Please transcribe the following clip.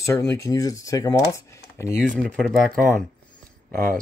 Certainly can use it to take them off, and you use them to put it back on.